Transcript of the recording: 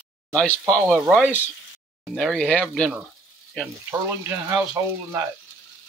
Nice pile of rice. And there you have dinner in the Turlington household tonight.